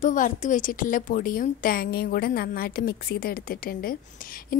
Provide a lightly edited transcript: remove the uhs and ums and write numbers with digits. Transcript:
ഇപ്പോൾ വറുത്ത് വെച്ചിട്ടുള്ള പൊടിയും തേങ്ങയും കൂടെ നന്നായിട്ട് മിക്സ് ചെയ്തെടുത്തിട്ടുണ്ട്. ഇനി